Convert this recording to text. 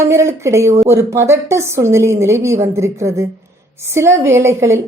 இஸ்லாமியர்களுக்கிடையே ஒரு பதட்ட சூழ்நிலை நிலவி வந்திருக்கிறது. சில வேளைகளில்.